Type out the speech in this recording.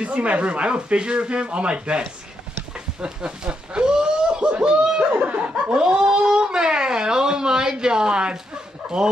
You see my room. I have a figure of him on my desk. Oh man! Oh my god! Oh.